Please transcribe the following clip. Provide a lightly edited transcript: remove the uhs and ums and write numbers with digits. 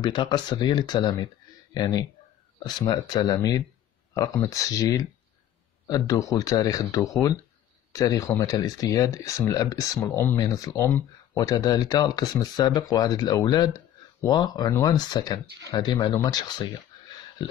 البطاقة السرية للتلاميذ، يعني أسماء التلاميذ، رقم التسجيل، الدخول، تاريخ الدخول، تاريخ ومكان الازدياد، اسم الأب، اسم الأم، مهنة الأم، وكذلك القسم السابق وعدد الأولاد وعنوان السكن. هذه معلومات شخصية.